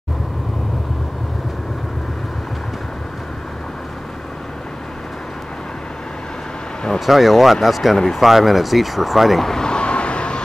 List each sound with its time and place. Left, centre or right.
7.1 s speech: centre
9.5 s vehicle: centre